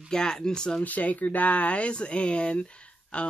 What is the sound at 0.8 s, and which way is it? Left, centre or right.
Speech, left.